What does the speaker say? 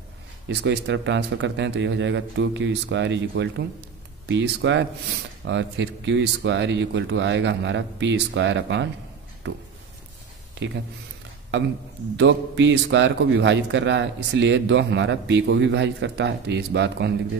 इसको इस तरफ ट्रांसफ़र करते हैं तो ये हो जाएगा 2q square is equal to p square, और फिर q square is equal to आएगा हमारा P square upon 2। ठीक है, अब 2 पी स्क्वायर को विभाजित कर रहा है, इसलिए 2 हमारा पी को भी विभाजित करता है, तो इस बात को हम लिख देते।